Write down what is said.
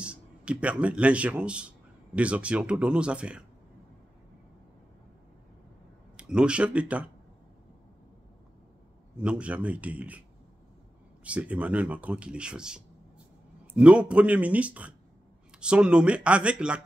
Qui permet l'ingérence des Occidentaux dans nos affaires. Nos chefs d'État n'ont jamais été élus. C'est Emmanuel Macron qui les choisit. Nos premiers ministres sont nommés avec la